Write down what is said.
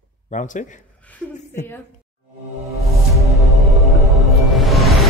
Round two? See ya.